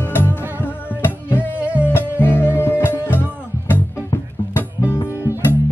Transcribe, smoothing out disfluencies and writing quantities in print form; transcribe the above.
Yeah.